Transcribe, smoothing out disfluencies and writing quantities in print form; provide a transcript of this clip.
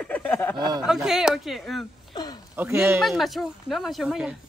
โอเค โอเค โอเค ไม่มาโชว์เนาะ มาโชว์ มาอย่า